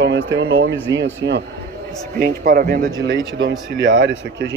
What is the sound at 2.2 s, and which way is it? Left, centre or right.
Speech, right.